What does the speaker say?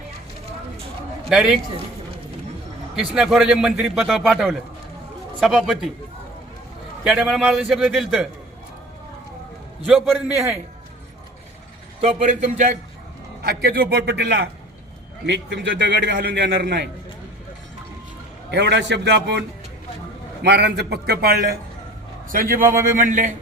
Direct Krishna खोराचे मंत्री पदावर पाठवलं, सभापती. त्या टायमाला महाराजांनी शब्द दिलं तर जोपर्यंत मी आहे तोपर्यंत तुमच्या अख्ख्या झोपडपट्टीला मी तुमचं दगड घालून देणार नाही. एवढा शब्द आपण महाराजांचं पक्क पाळलं. संजय बाबा बी म्हणले.